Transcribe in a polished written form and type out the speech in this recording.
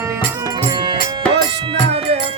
তুই হোস না রে।